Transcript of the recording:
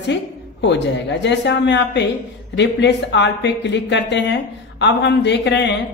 हो जाएगा। जैसे हम यहाँ पे रिप्लेस ऑल पे क्लिक करते हैं, अब हम देख रहे हैं।